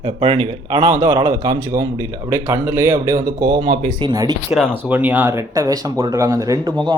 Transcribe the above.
பழனிவேல். ஆனால் வந்து அவரால் அதை காமிச்சிக்கவும் முடியல. அப்படியே கண்ணுலேயே அப்படியே வந்து கோவமாக பேசி நடிக்கிறாங்க சுகன்யா, ரெட்டை வேஷம் போட்டுருக்காங்க. அந்த ரெண்டு முகம்.